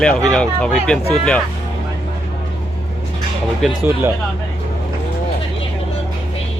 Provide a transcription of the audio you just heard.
แล้วพี่น้องเขาไปเปลี่ยนสูตรแล้ว เขาไปเปลี่ยนสูตรแล้ว